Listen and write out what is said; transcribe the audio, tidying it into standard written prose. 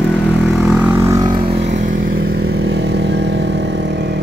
(no speech)